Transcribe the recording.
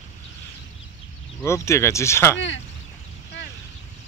འོབ་དེ་ག་ཅི་ཧྲ།